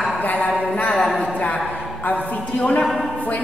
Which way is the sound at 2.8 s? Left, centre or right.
Centre.